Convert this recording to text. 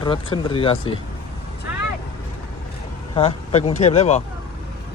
รถขึ้นเรือสิ ฮะ ไปกรุงเทพได้บ่?